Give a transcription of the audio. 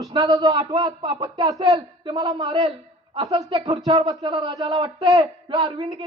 कृष्णाचा जो आठवा अपत्य असेल ते मला मारेल, असंच त्या खुर्च्यावर बसलेला राजाला वाटतंय. ह्यो अरविंद.